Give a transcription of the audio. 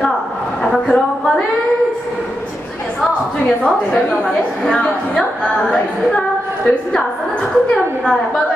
약간 그런 거를 집중해서 재미있게 즐겨주면 감사하겠습니다. 그리고 진짜 아싸는 첫 곡이랍니다.